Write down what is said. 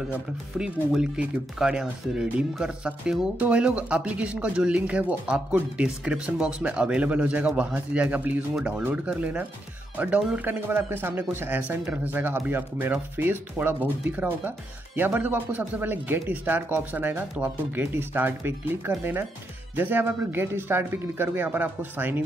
यहाँ पर free Google के गिफ्ट कार्ड यहाँ से रिडीम कर सकते हो। तो भाई लोग एप्लीकेशन का जो लिंक है वो आपको डिस्क्रिप्शन बॉक्स में अवेलेबल हो जाएगा, वहां से जाकर एप्लीकेशन को डाउनलोड कर लेना। और डाउनलोड करने के बाद आपके सामने कुछ ऐसा इंटरफेस आएगा। अभी आपको मेरा फेस थोड़ा बहुत दिख रहा होगा। यहाँ पर देखो आपको सबसे पहले गेट स्टार्ट का ऑप्शन आएगा, तो आपको गेट स्टार्ट पे क्लिक कर देना है। जैसे आप गेट स्टार्ट पे क्लिक करोगे यहाँ पर आपको साइन इन।